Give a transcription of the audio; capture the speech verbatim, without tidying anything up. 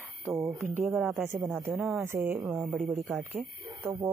तो भिंडी अगर आप ऐसे बनाते हो ना, ऐसे बड़ी बड़ी काट के, तो वो।